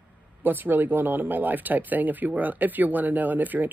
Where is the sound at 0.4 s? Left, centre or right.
Right.